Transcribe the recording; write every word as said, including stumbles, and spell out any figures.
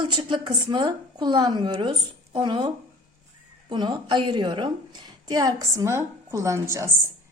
Kılçıklı kısmı kullanmıyoruz. Onu bunu ayırıyorum. Diğer kısmı kullanacağız.